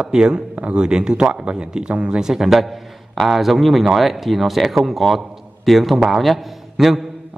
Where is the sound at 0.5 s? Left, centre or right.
Right.